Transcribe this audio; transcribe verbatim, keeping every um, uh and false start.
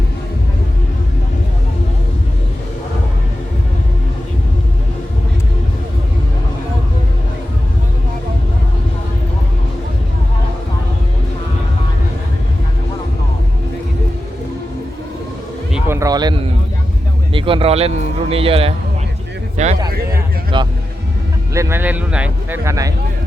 มีคนรอเล่น มีคนรอเล่นรุ่นนี้เยอะเลย ใช่ไหม เหรอ เล่นไหมเล่นรุ่นไหน เล่นคันไหน